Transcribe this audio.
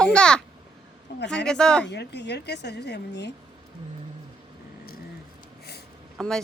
통과. 통과 한 개 더. 잘했어요. 10개, 10개 써주세요, 어머니. 엄마.